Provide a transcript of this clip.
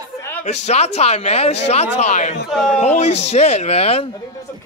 It's shot time, man. It's shot time. Holy shit, man.